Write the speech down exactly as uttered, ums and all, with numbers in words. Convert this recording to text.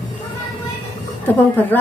Tepung beras.